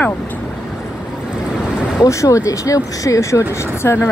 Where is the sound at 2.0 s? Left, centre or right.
Left.